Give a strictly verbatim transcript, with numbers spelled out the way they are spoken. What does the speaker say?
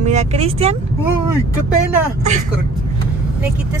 Mira, Cristian. ¡Uy, qué pena! Es correcto. Le quité.